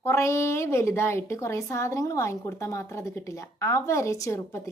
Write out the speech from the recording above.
കുറേ വലുതായിട്ട് കുറേ സാധനങ്ങൾ വാങ്ങിക്കൊടുത്താൽ മാത്രം അത് കിട്ടില്ല. അവരെ ചെറുപ്പത്തിൽ.